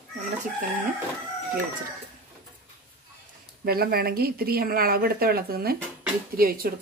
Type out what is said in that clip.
നമ്മുടെ ചിക്കനിന് വേവിച്ചെടുക്കുക. വെള്ളം വേണമെങ്കിൽ ഇത്തിരി നമ്മൾ അളവെടുത്ത വെള്ളത്തിൽ നിന്ന് ഇത്തിരി ഒഴിച്ചു കൊടുക്കുക.